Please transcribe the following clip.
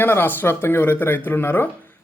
రాష్ట్ర వ్యాప్తంగా ఎవరైతే రైతులు ఉన్నారో